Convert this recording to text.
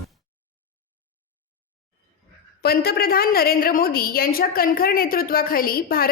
पंतप्रधान नरेंद्र मोदी यांच्या कणखर नेतृत्वाखाली भारत.